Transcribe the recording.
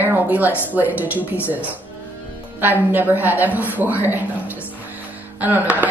And will be like split into two pieces. I've never had that before, and I'm just, I don't know.